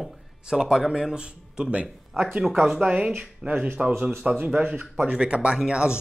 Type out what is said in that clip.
Se ela paga menos, tudo bem. Aqui no caso da Engie, né, a gente está usando o Status Invest, a gente pode ver que a barrinha azul